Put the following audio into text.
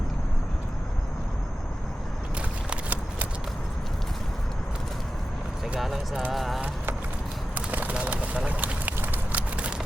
Tiyaga lang sa paglalambat talaga.